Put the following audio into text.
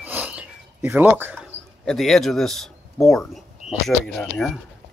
If you look at the edge of this board, I'll show you down here.